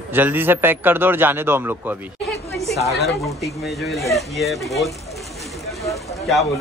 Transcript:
जल्दी से पैक कर दो और जाने दो हम लोग को अभी। सागर बुटीक में जो ये लड़की है बहुत क्या बोलूं।